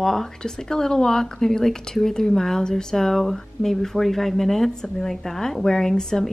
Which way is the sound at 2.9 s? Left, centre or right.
Centre.